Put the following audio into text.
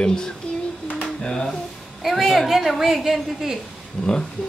Yeah. Hey, wait again, wait again, Titi. Huh?